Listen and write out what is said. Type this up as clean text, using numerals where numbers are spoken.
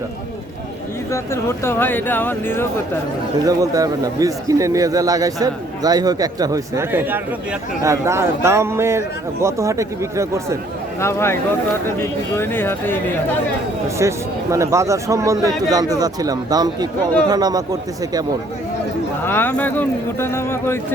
কি জাতের ভুট্টা ভাই, এটা আমার নিজেও করতে পারবে না। নিজে বলতে পারবেন না, বীজ কিনে নিয়ে যা লাগাইছেন, যাই হোক একটা হয়েছে। হ্যাঁ, দামের গত হাটে কি বিক্রয় করছেন? না ভাই, গত হাটে বিক্রি করিনি, হাটে এনে আসছি। তো শেষ মানে বাজার সম্বন্ধে একটু জানতে চাচ্ছিলাম, দাম কি ওঠানামা করতেছে কেমন? দাম এখন ওঠানামা করছে।